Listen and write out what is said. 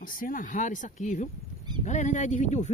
Uma cena rara isso aqui, viu? Galera, a gente vai dividir o vídeo.